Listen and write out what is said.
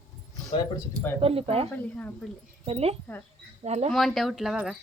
पाय पड सुटी, पाय. पडली पाय? पडली, हा पडली. पडली. हा. झालं. मोंट्या उठला बघा.